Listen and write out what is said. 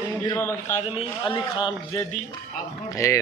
Mir Muhammad Kazmi, Ali Khan Zaidi.